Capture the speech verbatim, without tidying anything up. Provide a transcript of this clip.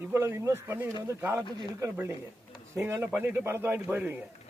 இவ்வளவு இன்வெஸ்ட் பண்ணி இது வந்து காலத்துக்கு இருக்கிற பில்டிங். நீங்க என்ன பண்ணிட்டு பணத்தை வாங்கிட்டு போயிருவீங்க.